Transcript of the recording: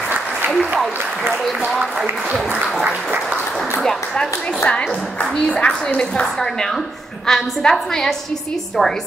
And he's like, really, Mom? Are you kidding me, Mom? Yeah, that's my son. He's actually in the Coast Guard now. So that's my SGC story.